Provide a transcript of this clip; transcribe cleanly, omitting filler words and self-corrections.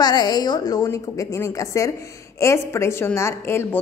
Para ello, lo único que tienen que hacer es presionar el botón.